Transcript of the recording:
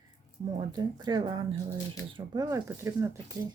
Моди. Крила ангела я вже зробила, і потрібно такий.